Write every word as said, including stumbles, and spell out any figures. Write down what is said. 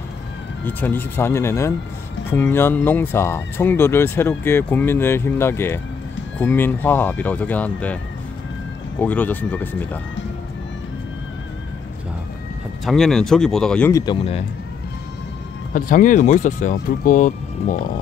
이천이십사 년에는 풍년농사, 청도를 새롭게 국민을 힘나게 국민화합이라고 적어놨는데 꼭 이루어졌으면 좋겠습니다. 자, 작년에는 저기 보다가 연기 때문에, 하여튼 작년에도 뭐 있었어요. 불꽃 뭐.